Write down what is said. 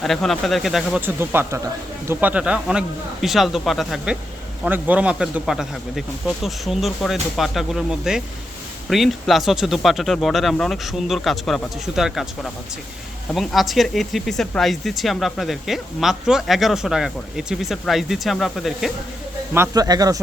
আর এখন আপনাদেরকে দেখাবো হচ্ছে দোপাট্টাটা। দোপাট্টাটা অনেক বিশাল দোপাট্টা থাকবে, অনেক বড় মাপের দোপাট্টা থাকবে। দেখুন কত সুন্দর করে দোপাট্টাগুলোর মধ্যে প্রিন্ট প্লাস হচ্ছে দোপাট্টাটার বর্ডারে আমরা অনেক সুন্দর কাজ করা পাচ্ছি, সুতার কাজ করা পাচ্ছি। এবং আজকের এই থ্রি পিসের প্রাইস দিচ্ছি আমরা আপনাদেরকে মাত্র 1100 টাকা করে। এই থ্রি পিসের প্রাইস দিচ্ছি আমরা আপনাদেরকে মাত্র 1100।